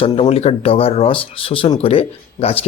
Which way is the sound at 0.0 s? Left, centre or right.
Left.